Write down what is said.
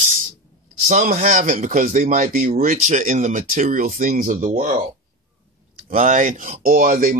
Some haven't because they might be richer in the material things of the world, right? Or they